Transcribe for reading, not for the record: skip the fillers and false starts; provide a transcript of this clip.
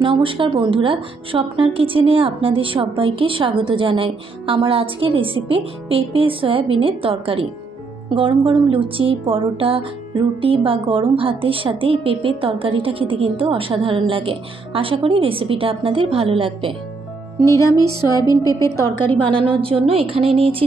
নমস্কার বন্ধুরা, স্বপ্নার কিচেনে আপনাদের সবাইকে স্বাগত জানাই। আমার আজকের রেসিপি পেঁপে সয়াবিনের তরকারি। গরম গরম লুচি, পরোটা, রুটি বা গরম ভাতের সাথে এই পেঁপের তরকারিটা খেতে কিন্তু অসাধারণ লাগে। আশা করি রেসিপিটা আপনাদের ভালো লাগবে। নিরামিষ সয়াবিন পেঁপের তরকারি বানানোর জন্য এখানে নিয়েছি।